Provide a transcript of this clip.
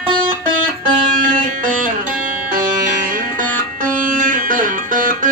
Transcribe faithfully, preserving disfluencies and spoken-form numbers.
(no speech)